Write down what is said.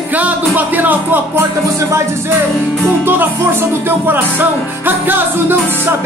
Pecado bater na tua porta, você vai dizer com toda a força do teu coração: acaso não sabeis?